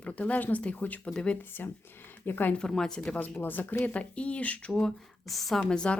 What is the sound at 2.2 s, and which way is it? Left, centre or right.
Speech, left.